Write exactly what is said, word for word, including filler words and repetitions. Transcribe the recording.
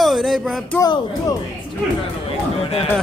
It, Abraham. Throw, throw.